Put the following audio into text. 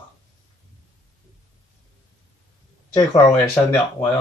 这块我也删掉，我要。